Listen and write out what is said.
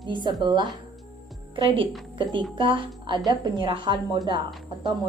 di sebelah kredit ketika ada penyerahan modal atau.